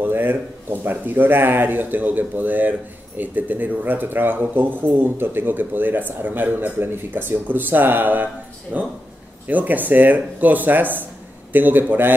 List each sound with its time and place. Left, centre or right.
0.0 s speech: right